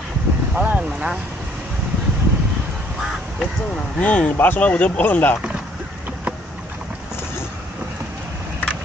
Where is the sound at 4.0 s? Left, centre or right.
Left.